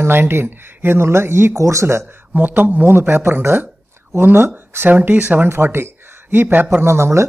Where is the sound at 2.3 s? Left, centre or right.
Right.